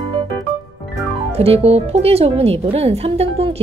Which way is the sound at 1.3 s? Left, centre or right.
Right.